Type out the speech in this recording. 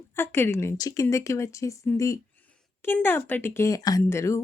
అక్కడి నుంచి కిందకి వచ్చేసింది. కింద అప్పటికే అందరూ.